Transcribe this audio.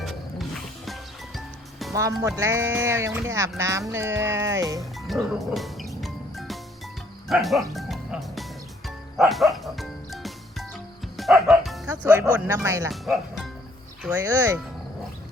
มอมหมดแล้วยังไม่ได้อาบน้ำเลย ข้าวสวยบ่นทำไมล่ะ สวยเอ้ย